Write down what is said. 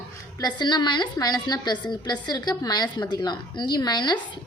ப்ளஸ்னா minus, மைனஸ்னால் plus. இங்கே plus இருக்குது, அப்போ மைனஸ் மாற்றிக்கலாம். இங்கேயும் மைனஸ்.